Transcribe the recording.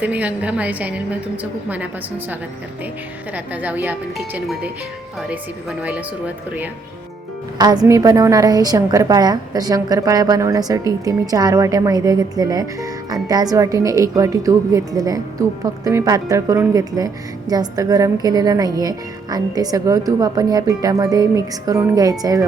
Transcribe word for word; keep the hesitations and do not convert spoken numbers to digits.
मी गंगा, माझ्या चॅनलमध्ये तुमचं खूप मनापासून स्वागत करते. तर आता जाऊया आपण किचनमध्ये, रेसिपी बनवायला सुरुवात करूया. आज मी बनवणार आहे शंकरपाळ्या. तर शंकरपाळ्या बनवण्यासाठी इथे मी चार वाट्या मैदा घेतलेला आहे आणि त्याच वाटीने एक वाटी तूप घेतलेलं आहे. तूप फक्त मी पातळ करून घेतलं आहे, जास्त गरम केलेलं नाही आहे. आणि ते सगळं तूप आपण या पिठामध्ये मिक्स करून घ्यायचं आहे.